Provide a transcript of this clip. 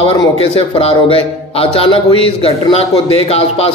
मौके से फरार हो गए। अचानक हुई इस घटना को देख आसपास।